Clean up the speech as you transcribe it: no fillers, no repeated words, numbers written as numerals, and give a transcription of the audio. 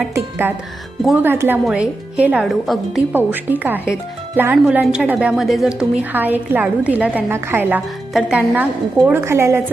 टिकतात. गूळ घातल्यामुळे हे लाडू अगदी पौष्टिक आहेत. लहान मुलांच्या डब्यामध्ये जर तुम्ही हा एक लाडू दिला त्यांना खायला तर त्यांना गोड खायलाच.